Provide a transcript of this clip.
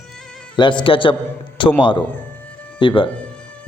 Let's catch up tomorrow. இப்போ.